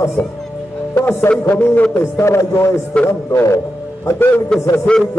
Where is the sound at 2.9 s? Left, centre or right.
Centre.